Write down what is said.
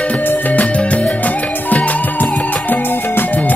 (no speech)